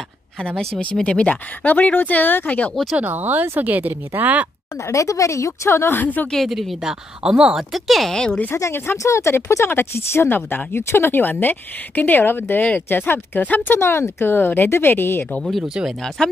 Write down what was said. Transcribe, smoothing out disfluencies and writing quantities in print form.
하나만 심으시면 됩니다. 러블리 로즈 가격 5,000원 소개해드립니다. 레드베리 6,000원 소개해드립니다. 어머, 어떡해. 우리 사장님 3,000원짜리 포장하다 지치셨나보다. 6,000원이 왔네. 근데 여러분들, 제가 3,000원 그 레드베리, 러블리 로즈 왜 나와?